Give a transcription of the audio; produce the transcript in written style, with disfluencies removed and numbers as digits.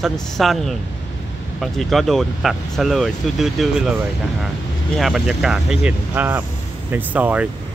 สั้นๆ บางทีก็โดนตัดซะเลยซื่อดื้อๆเลยนะฮะนี่ฮะบรรยากาศให้เห็นภาพในซอย